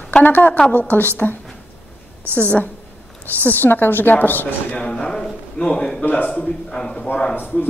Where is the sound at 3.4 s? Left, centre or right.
Left.